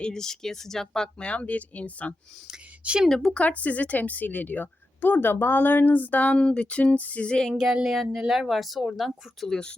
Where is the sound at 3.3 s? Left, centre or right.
Left.